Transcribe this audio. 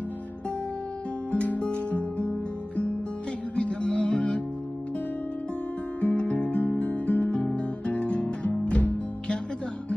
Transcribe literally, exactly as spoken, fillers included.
Te-ai iubit de mult, chiar dacă